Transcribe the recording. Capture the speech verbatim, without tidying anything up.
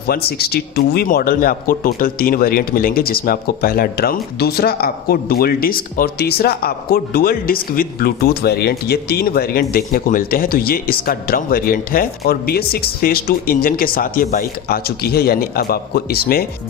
one sixty two V model में आपको total तीन वेरिएंट मिलेंगे, जिसमें आपको पहला ड्रम, दूसरा आपको डुअल डिस्क और तीसरा आपको dual disc with Bluetooth variant, ये तीन वेरिएंट देखने को मिलते हैं। तो ये इसका ड्रम वेरिएंट है और B S six phase two engine के साथ ये बाइक आ चुकी है, यानी अब आपको इसमें।